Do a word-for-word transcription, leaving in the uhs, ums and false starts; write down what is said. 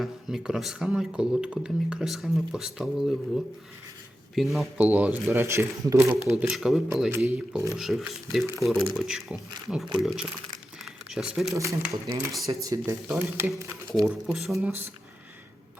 Мікросхема і колодку до мікросхеми поставили в пінопласт. До речі, друга колодочка випала, я її положив сюди в коробочку, ну, в кульочок. Зараз витрусимо, подивимося ці детальки. Корпус у нас.